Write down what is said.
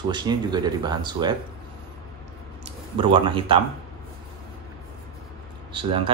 Swoosh-nya juga dari bahan suede berwarna hitam. Sedangkan